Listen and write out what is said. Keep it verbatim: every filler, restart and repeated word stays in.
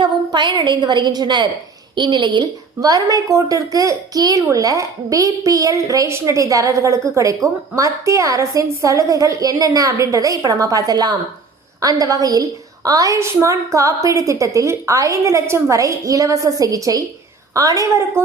மிகவும் பயனடைந்து வருகின்றனர். இந்நிலையில் வறுமை கோட்டிற்கு கீழ் உள்ள பிபிஎல் ரேஷன் அட்டைதாரர்களுக்கு கிடைக்கும் மத்திய அரசின் சலுகைகள் என்னென்ன அப்படின்றதை இப்ப நம்ம பார்த்துடலாம். அந்த வகையில் ஆயுஷ்மான் காப்பீடு திட்டத்தில் ஐந்து லட்சம் வரை இலவச சிகிச்சை, அனைவருக்கும்.